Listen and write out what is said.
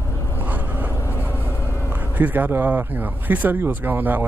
He's got to, you know, he said he was going that way.